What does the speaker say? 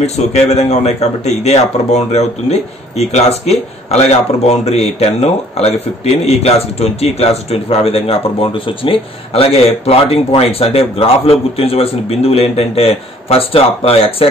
Limits ఒకే విధంగా ఉన్నాయి కాబట్టి ఇదే అప్పర్ బౌండరీ అవుతుంది ఈ క్లాస్కి. అలాగే అప్పర్ బౌండరీ 10, అలాగే 15, ఈ క్లాస్కి 20, ఈ క్లాస్కి 25, ఆ విధంగా అప్పర్ బౌండరీస్ వచ్చినాయి. అలాగే ప్లాటింగ్ పాయింట్స్ అంటే గ్రాఫ్లో గుర్తించవలసిన బిందువులు ఏంటంటే ఫస్ట్ ఎక్స్.